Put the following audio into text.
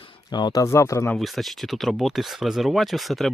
А завтра нам вистачить і тут роботи сфрезерувати все треба.